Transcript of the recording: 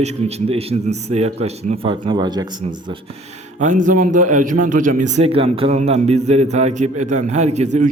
Gün içinde eşinizin size yaklaştığının farkına varacaksınızdır. Aynı zamanda Ercüment Hocam Instagram kanalından bizleri takip eden herkese